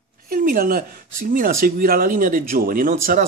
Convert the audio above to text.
Il Milan seguirà la linea dei giovani, non sarà